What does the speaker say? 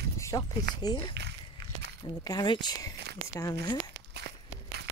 The shop is here and the garage is down there.